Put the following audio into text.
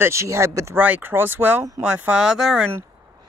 That she had with Ray Croswell, my father, and